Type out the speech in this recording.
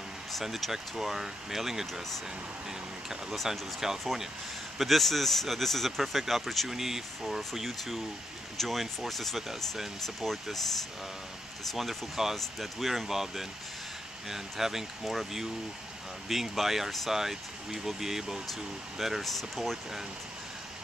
Send a check to our mailing address in Los Angeles, California. But this is a perfect opportunity for you to join forces with us and support this wonderful cause that we're involved in. And having more of you being by our side, we will be able to better support and